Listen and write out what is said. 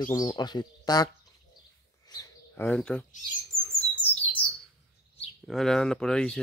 Como hace tac. Adentro. Ahora anda por ahí.